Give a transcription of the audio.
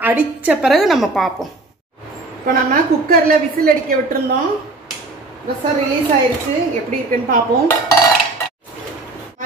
அடித்த பிறகு நம்ம பார்ப்போம். இப்போ நம்ம குக்கரில் விசில் அடிக்க விட்டுருந்தோம். ப்ரெஷர் ரிலீஸ் ஆயிடுச்சு. எப்படி இருக்குன்னு பார்ப்போம்.